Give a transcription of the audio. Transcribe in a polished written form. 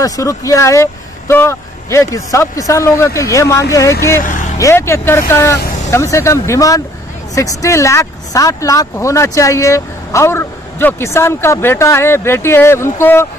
शुरू किया है। तो ये सब किसान लोगों के ये मांगे है कि 1 एकड़ का कम से कम डिमांड 60 लाख, 60 लाख होना चाहिए और जो किसान का बेटा है, बेटी है, उनको।